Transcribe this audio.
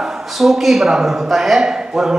100 के बराबर होता है। और।